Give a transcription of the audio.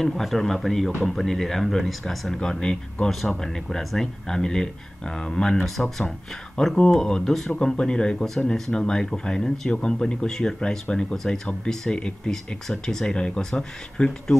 क्वार्टरमा पनि यो कम्पनीले राम्रो निष्कासन गर्ने गर्छ भन्ने कुरा चाहिँ हामीले मान्न सक्छौँ। अर्को दोस्रो कम्पनी रहेको छ national micro finance. यो कम्पनीको सेयर प्राइस भनेको चाहिँ 2631.61 चाहिँ रहेको छ। 52।